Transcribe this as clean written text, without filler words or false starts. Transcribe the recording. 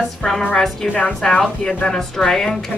From a rescue down south. He had been a stray in